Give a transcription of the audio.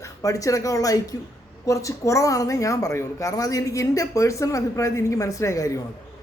പഠിച്ചെടുക്കാനുള്ള IQ കുറച്ച് കുറവാണെന്നേ ഞാൻ പറയുള്ളൂ. കാരണം അത് എനിക്ക് എന്റെ പേഴ്സണൽ അഭിപ്രായത്തിൽ എനിക്ക് മനസ്സിലായ കാര്യമാണ്.